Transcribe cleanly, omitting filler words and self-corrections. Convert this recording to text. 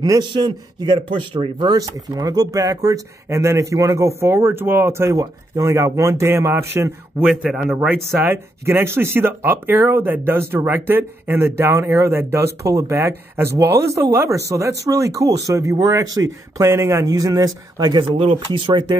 Ignition, you got to push the reverse if you want to go backwards, and then if you want to go forwards, well, I'll tell you what, you only got one damn option with it. On the right side, you can actually see the up arrow that does direct it and the down arrow that does pull it back, as well as the lever. So that's really cool. So if you were actually planning on using this like as a little piece right there,